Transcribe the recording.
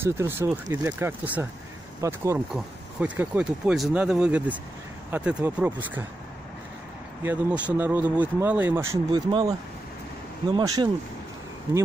Цитрусовых и для кактуса подкормку. Хоть какую-то пользу надо выгадать от этого пропуска. Я думал, что народу будет мало и машин будет мало. Но машин не.